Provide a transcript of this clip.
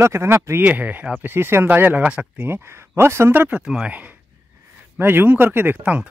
कितना प्रिय है, आप इसी से अंदाज़ा लगा सकते हैं। बहुत सुंदर प्रतिमा है। मैं जूम करके देखता हूँ।